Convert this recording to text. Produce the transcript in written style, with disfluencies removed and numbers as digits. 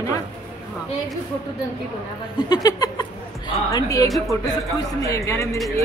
ना। हाँ। एक भी फोटो ढंग की बना। आंटी एक भी फोटो से खुश नहीं है, कह रहे मेरे।